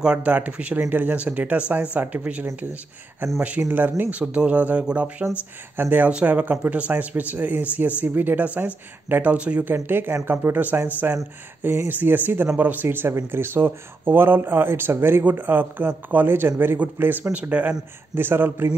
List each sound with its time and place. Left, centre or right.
0.0 s speech: centre
3.4 s speech: right
9.8 s speech: right
11.9 s speech: right
18.1 s speech: right